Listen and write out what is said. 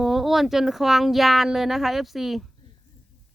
อ้วนจนควางยานเลยนะคะ FC.